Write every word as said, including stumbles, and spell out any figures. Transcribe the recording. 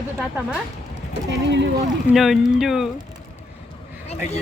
ತಾತಮ್ಮ. ನಂದು.